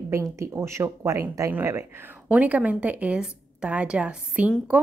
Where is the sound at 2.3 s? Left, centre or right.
Right.